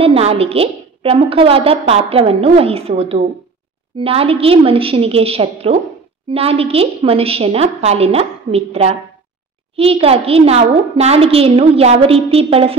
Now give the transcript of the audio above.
ನಾಲಿಗೆ ಪ್ರಮುಖವಾದ ಪಾತ್ರವನ್ನು ವಹಿಸುವುದು. ನಾಲಿಗೆ ಮನುಷ್ಯನಿಗೆ ಶತ್ರು, ನಾಲಿಗೆ ಮನುಷ್ಯನ ಪಾಲಿನ ಮಿತ್ರ. ಹೀಗಾಗಿ ನಾವು ನಾಲಿಗೆಯನ್ನು ಯಾವ ರೀತಿ ಬಳಸ.